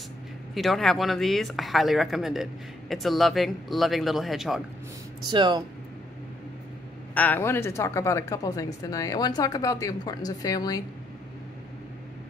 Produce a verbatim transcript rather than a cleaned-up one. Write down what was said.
If you don't have one of these, I highly recommend it. It's a loving, loving little hedgehog. So I wanted to talk about a couple things tonight. I want to talk about the importance of family.